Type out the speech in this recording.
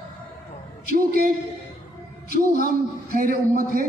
चूँकि हम खैर उम्मत है।